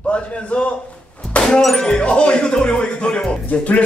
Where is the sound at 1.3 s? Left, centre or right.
Left.